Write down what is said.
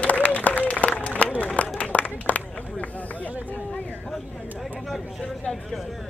Thank you, Dr. That's good.